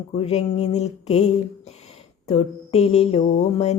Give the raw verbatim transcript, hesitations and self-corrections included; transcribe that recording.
കുഴങ്ങി നിൽക്കേ തൊട്ടിലിലോമന.